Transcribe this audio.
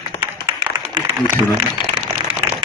Köszönöm.